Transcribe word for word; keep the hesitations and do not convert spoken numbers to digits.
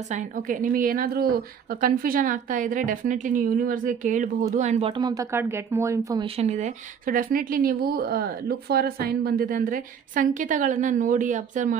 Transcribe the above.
Sign. Okay, ನಿಮಗೆ ಏನಾದರೂ confusion ಆಗ್ತಾ ಇದ್ದರೆ ಡೆಫಿನೆಟ್ಲಿ ನೀವು ಯೂನಿವರ್ಸ್ಗೆ ಕೇಳಬಹುದು. And bottom of the card, "Get more information" ಇದೆ. ಸೊ ಡೆಫಿನೆಟ್ಲಿ ನೀವು look for a sign ಬಂದಿದೆ ಅಂದರೆ ಸಂಕೇತಗಳನ್ನು ನೋಡಿ, ಅಬ್ಸರ್ವ್.